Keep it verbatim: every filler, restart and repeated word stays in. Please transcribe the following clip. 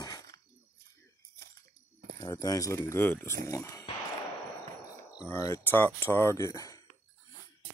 Everything's looking good this morning. All right, top target.